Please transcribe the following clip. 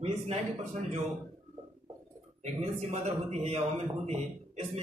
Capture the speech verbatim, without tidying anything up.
Means ninety percent जो pregnancy mother होती है या वुमेन होती है, इसमें।